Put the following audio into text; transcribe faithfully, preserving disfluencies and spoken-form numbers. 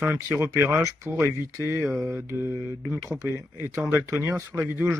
Un petit repérage pour éviter euh, de, de me tromper. Étant daltonien, sur la vidéo, je